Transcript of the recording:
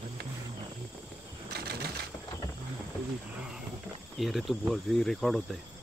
ये रे, तू बोल, रेकॉर्ड होत आहे.